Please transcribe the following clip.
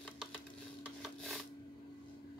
(no speech)